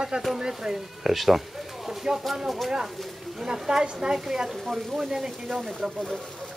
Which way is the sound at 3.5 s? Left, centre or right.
Right.